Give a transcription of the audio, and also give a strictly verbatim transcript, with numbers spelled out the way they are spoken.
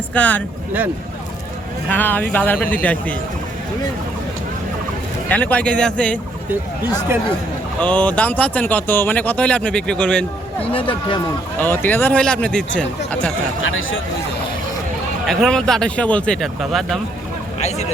নমস্কার। নেন। হ্যাঁ, আমি বাজার পেট দিতে আসছি। এখানে কয় কেজি আছে? বিশ কেজি। ও, দাম চাচ্ছেন কত? মানে কত হলে আপনি বিক্রি করবেন? তিন হাজার কেমন। ও, তিন হাজার হইলে আপনি দিচ্ছেন। আচ্ছা আচ্ছা, আঠাইশশো। এখনের মধ্যে আঠাশশো বলছে এটার বাজার দাম।